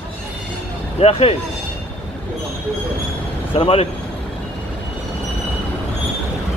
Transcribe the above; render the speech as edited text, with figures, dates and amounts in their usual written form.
يا أخي السلام عليكم.